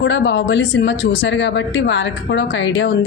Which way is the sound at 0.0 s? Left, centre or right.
Left.